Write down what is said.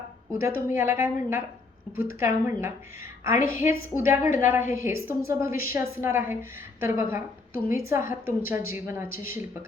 उद्या तुम्ही याला काय म्हणणार? भूतकाळ म्हणणार. आणि हेच उद्या घडणार आहे, हेच तुमचं भविष्य असणार आहे. तर बघा, तुम्हीच आहात तुमच्या जीवनाचे शिल्पकार.